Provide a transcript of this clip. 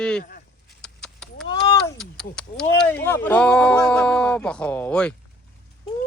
โอ้ย โอ้ ปลาขอเว้ย